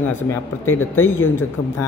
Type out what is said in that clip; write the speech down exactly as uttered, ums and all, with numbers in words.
សម្រាប់ប្រទេសដទៃយើងសង្ឃឹមថា។